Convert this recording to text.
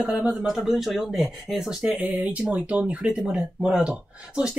だからまずまた文章を読んで、そして、一問一答に触れてもらうと。そして、